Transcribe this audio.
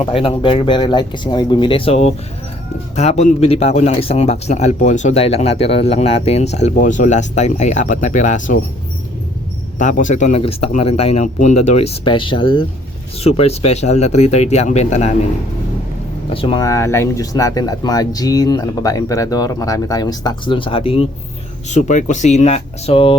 Tayo ng very very light kasi nga may bumili. So kahapon bumili pa ako ng isang box ng Alfonso dahil ang natira lang natin sa Alfonso last time ay 4 na piraso. Tapos ito, nag-restock na rin tayo ng Fundador Special, super special na 330 ang benta namin. Tapos yung mga lime juice natin at mga gin, ano pa ba, Emperador, marami tayong stocks dun sa ating super kusina. So